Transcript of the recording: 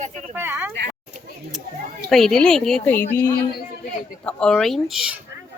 कैरी लेंगे, कैरी, ऑरेंज.